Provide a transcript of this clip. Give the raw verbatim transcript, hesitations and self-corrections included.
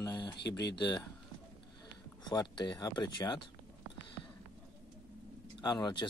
Hibrid foarte apreciat. Anul acesta.